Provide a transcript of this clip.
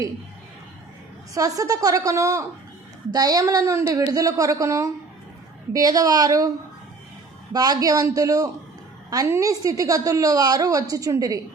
స్వస్థత కొరకును, దయ్యముల నుండి విడుదల కొరకును బీదవారు, భాగ్యవంతులు, అన్ని స్థితిగతుల్లో వారు వచ్చుచుండిరి.